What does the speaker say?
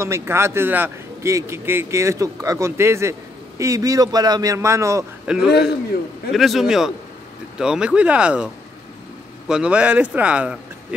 Cátedra, que esto acontece. Y viro para mi hermano. Resumió. Resumió. Tome cuidado cuando vaya a la estrada.